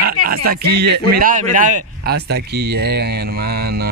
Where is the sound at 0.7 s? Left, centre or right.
Right.